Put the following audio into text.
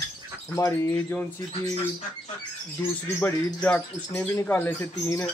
हमारी जो सी थी दूसरी बड़ी डक, उसने भी निकाले थे 3।